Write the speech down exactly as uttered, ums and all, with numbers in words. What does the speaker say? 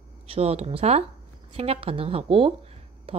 주어 동사 생략 가능하고.